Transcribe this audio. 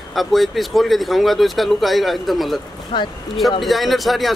आपको एक पीस खोल के दिखाऊंगा तो इसका लुक आएगा एकदम अलग। हाँ, ये आप देख सब डिजाइनर सकते हैं। साड़ियाँ।